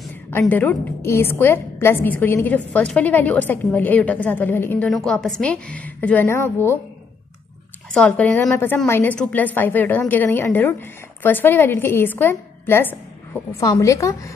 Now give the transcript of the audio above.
Under root a square plus b square, यानी कि जो फर्स्ट वाली वैल्यू और सेकंड वाली आयोटा के साथ वाली वैल्यू, इन दोनों को आपस में जो है ना वो सॉल्व करेंगे। अगर हमारे पास है -2 plus 5 iota, हम क्या करेंगे? Under root first वाली वैल्यू के ए स्क्वायर प्लस फार्मूले का।